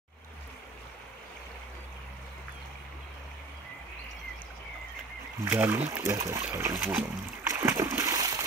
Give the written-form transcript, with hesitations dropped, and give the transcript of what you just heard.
Da liegt er, der Tauwurm.